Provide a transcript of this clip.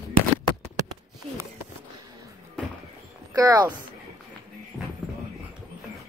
Jesus. Girls.